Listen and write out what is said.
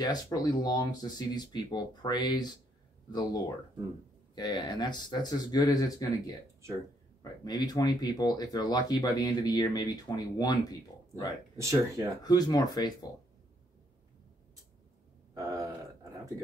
Desperately longs to see these people praise the Lord. Okay, and that's as good as it's going to get. Sure. Right. Maybe 20 people. If they're lucky by the end of the year, maybe 21 people. Yeah. Right. Sure, yeah. Who's more faithful? I'd have to